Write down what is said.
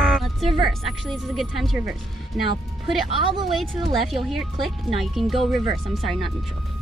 Let's reverse. Actually, this is a good time to reverse. Now put it all the way to the left. You'll hear it click. Now you can go reverse. I'm sorry, not neutral.